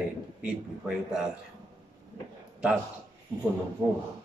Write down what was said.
Nenti, iddu i fa aiutari. Tantu, 'n funnu 'n funnu,